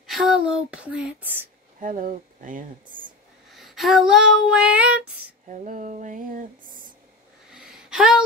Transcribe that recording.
Hello, plants. Hello, plants. Hello, ants. Hello, ants. Hello.